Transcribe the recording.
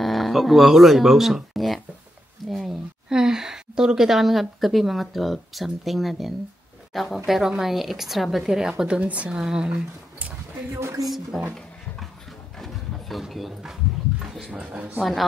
Duwa ko lang, ibaw sa. Yeah. Tulog kita kami gabi mga 12 something na din. Ako, pero may extra battery ako dun sa bag. I feel good. Just my eyes. 1.